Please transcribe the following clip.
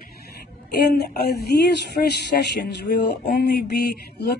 In these first sessions, we will only be looking